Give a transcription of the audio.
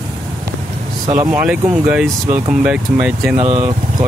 Assalamualaikum guys, welcome back to my channel.